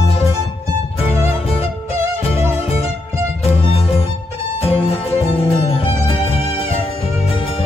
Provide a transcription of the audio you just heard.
(no speech)